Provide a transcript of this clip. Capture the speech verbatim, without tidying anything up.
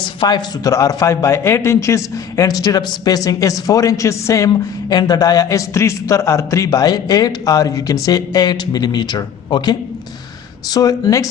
Five suture or five by eight inches, and stirrup spacing is four inches same, and the dia is three suture or three by eight, or you can say eight millimeter. Okay, so next.